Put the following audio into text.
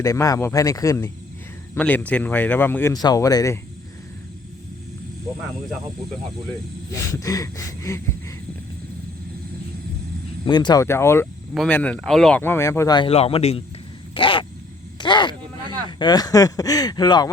ได้มาบ่ภายในคืนนี่ มันเล่นเส้นข่อย แต่ว่ามื้ออื่นเช้าบ่ได้เด้ บ่มามื้อเช้าเฮาขุดไปฮอดพุ้นเลย มื้ออื่นเช้าจะเอา บ่แม่นนั่น เอาหลอกมาแหมพ่อซอย หลอกมาดึง แก๊ก แก๊ก เออ หลอก